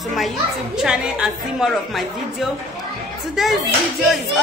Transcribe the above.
To my YouTube channel and see more of my video. Today's video is